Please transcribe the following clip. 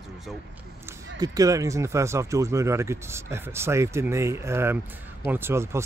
As a result. Good openings in the first half. George Moore had a good effort saved, didn't he? One or two other positives.